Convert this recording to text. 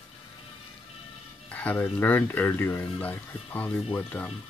Had I learned earlier in life, I probably would.